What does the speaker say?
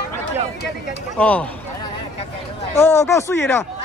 哦，哦，够水的啦。